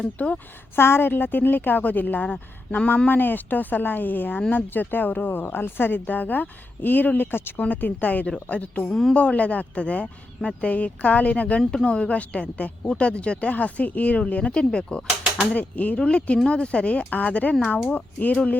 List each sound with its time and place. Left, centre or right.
0.0 s speech: left
0.8 s speech: left
3.1 s speech: left
7.6 s speech: left
8.9 s a woman's voice: centre
9.1 s speech: left
15.5 s speech: left
16.0 s speech: centre